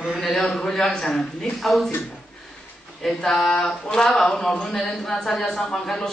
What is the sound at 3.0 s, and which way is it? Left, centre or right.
A woman's voice, centre.